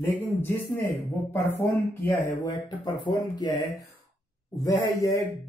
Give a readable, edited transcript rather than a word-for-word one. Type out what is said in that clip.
लेकिन जिसने वो परफॉर्म किया है, वो एक्ट परफॉर्म किया है, वह यह